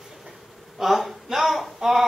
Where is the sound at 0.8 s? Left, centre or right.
Centre.